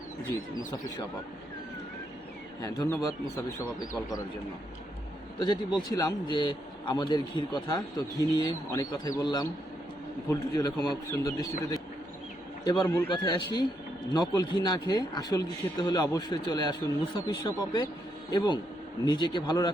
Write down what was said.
জি জি, মুসাফির shop up. হ্যাঁ, ধন্যবাদ মুসাফির শপ আপে কল করার জন্য। তো যেটি বলছিলাম যে আমাদের ঘির কথা, তো ঘি নিয়ে অনেক কথাই বললাম, ভুল ত্রুটি হলে ক্ষমা সুন্দর দৃষ্টিতে দেখ। এবার মূল কথায় আসি, নকল ঘি না খেয়ে আসল ঘি খেতে হলে অবশ্যই চলে আসুন মুসাফির শপ আপে এবং নিজেকে ভালো রাখুন।